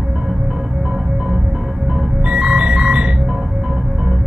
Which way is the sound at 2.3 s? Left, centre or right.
Right.